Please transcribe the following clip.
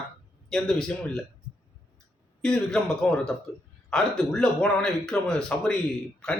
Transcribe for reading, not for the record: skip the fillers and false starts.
எந்த விஷயமும் இல்லை. இது விக்ரம் பக்கம் ஒரு தப்பு. அடுத்து உள்ளே போனவொடனே விக்ரம் சபரி.